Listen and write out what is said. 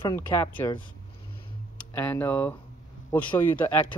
Different captures, and we'll show you the active.